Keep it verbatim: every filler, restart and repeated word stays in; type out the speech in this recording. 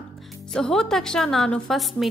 So ಹೋದ ತಕ್ಷಣ ನಾನು ಫಸ್ಟ್.